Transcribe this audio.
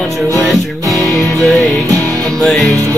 Country western music makes.